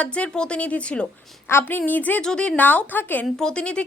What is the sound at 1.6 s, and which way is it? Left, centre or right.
Speech, left.